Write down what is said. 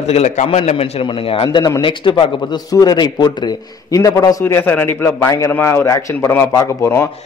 கமெண்ட்ல மென்ஷன் பண்ணுங்க. அந்த நம்ம நெக்ஸ்ட் பார்க்க போறது சூரரை போற்று. இந்த படம் சூர்யா சார் நடிப்புல பயங்கரமா ஒரு ஆக்ஷன் படமா பார்க்க போறோம்.